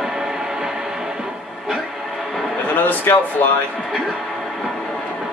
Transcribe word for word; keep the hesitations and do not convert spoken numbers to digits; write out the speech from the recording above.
There's another scout fly.